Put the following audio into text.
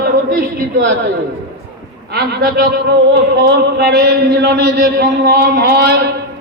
প্রতিষ্ঠিত আছে। আজ্ঞাচক্র ও সহস্রারের মিলনে যে সঙ্গম হয়,